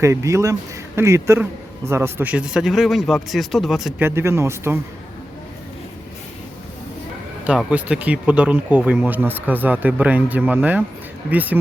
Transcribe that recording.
Біле, літр, зараз 160 гривень, в акції 125,90. Так, ось такий подарунковий, можна сказати, бренді Мане. 8.